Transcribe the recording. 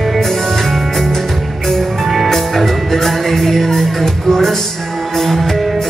A donde la alegría de tu corazón.